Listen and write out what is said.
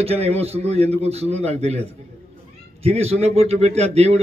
ఆలోచన ఏమొస్తుందో ఎందుకు వస్తుందో నాకు తెలియదు. తిని సున్నబొట్లు పెట్టి ఆ దేవుడు.